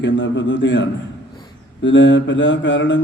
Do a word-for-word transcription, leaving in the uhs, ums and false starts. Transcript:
പദ്ധതിയാണ്. ഇതിന് പല കാരണങ്ങൾ.